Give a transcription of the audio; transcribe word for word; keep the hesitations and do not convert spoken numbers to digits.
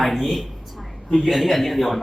นี้ ใช่ จริงๆอันนี้อันนี้อันเดียวกัน